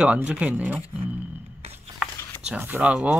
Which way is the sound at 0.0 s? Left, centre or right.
Right.